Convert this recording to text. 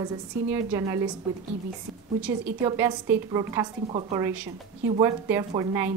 Was a senior journalist with EBC, which is Ethiopia's state broadcasting corporation. He worked there for 9